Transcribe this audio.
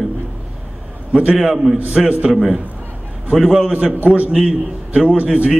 Матерями, сестрами, хвилювалися кожній тривожній звісті.